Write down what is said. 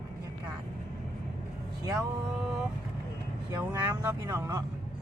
บรรยากาศ เขียว เขียวงามเนาะพี่น้องเนาะ